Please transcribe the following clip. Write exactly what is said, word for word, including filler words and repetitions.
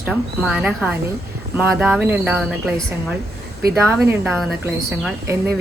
മാനഹാനി, മാതാവിനുണ്ടാകുന്ന ക്ലേശങ്ങൾ, പിതാവിനുണ്ടാകുന്ന ക്ലേശങ്ങൾ എന്നിവ.